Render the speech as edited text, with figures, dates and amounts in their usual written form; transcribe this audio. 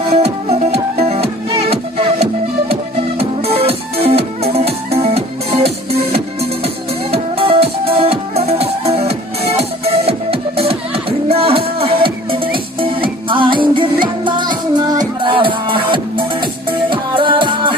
(no speech)